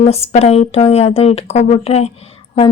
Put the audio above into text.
ಸ್ಪ್ರೈಟೋ ಯಾವುದೋ ಇಟ್ಕೊಬಿಟ್ರೆ.